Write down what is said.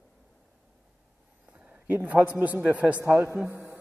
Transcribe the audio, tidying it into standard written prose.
Jedenfalls müssen wir festhalten,